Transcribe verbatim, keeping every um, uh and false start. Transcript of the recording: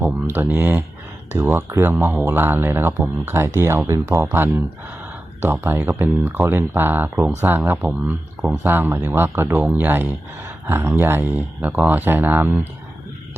ผมตัวนี้ถือว่าเครื่องมโหฬารเลยนะครับผมใครที่เอาเป็นพ่อพันธุ์ ต่อไปก็เป็นเขาเล่นปลาโครงสร้างนะครับผมโครงสร้างหมายถึงว่ากระโดงใหญ่หางใหญ่ แล้วก็ใช้น้ำ